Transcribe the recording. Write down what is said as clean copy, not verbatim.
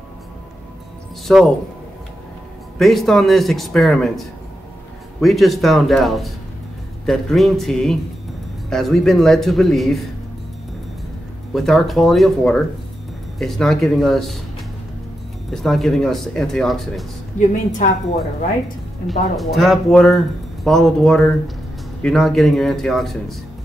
So, based on this experiment, we just found out that green tea, as we've been led to believe, with our quality of water, it's not giving us antioxidants. You mean tap water, right? And bottled water. Tap water, bottled water, you're not getting your antioxidants.